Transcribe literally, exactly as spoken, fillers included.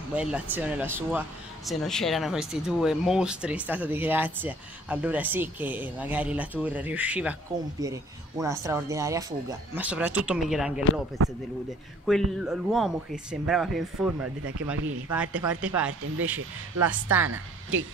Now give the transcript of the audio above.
Bella azione la sua, se non c'erano questi due mostri in stato di grazia, allora sì che magari la Tour riusciva a compiere una straordinaria fuga, ma soprattutto Miguel Angel Lopez delude, quell'uomo che sembrava più in forma, l'ha detto anche Magrini, parte, parte, parte, invece la Astana che